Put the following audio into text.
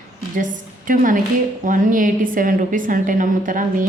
Just మనకి 187 rupees అంటే నమ్ముతారా? మీ